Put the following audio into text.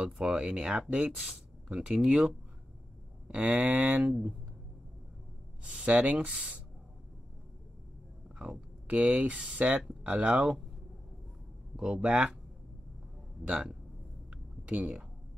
For any updates, continue, and settings. Okay, set, allow, go back, done, continue.